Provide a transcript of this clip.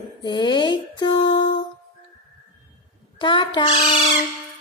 এই তো, টাটা।